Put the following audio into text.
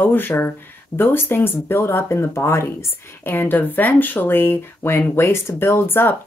Those things build up in the bodies. And eventually, when waste builds up,